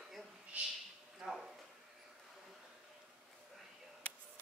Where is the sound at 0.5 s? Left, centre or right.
Right.